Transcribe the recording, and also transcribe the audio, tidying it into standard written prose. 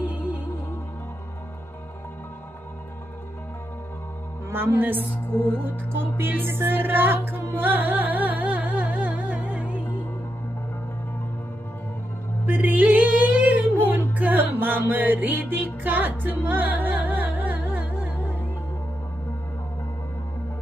M-am născut copil sărac, măi, prin muncă m-am ridicat, măi.